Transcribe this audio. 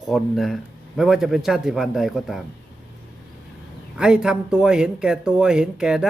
คนนะฮะไม่ว่าจะเป็นชาติพันธุ์ใดก็ตาม ไอ้ทำตัวเห็นแก่ตัวเห็นแก่ได